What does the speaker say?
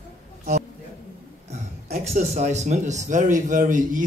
Exercisement is very, very easy.